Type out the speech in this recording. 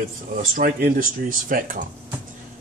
With Strike Industries FATCOM.